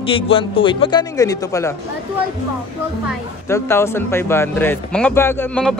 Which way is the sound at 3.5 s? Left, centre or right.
Centre.